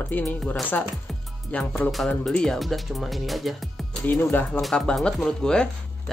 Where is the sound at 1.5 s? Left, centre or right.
Left.